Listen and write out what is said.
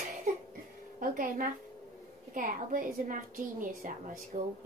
Okay, math. Okay, Albert is a math genius at my school.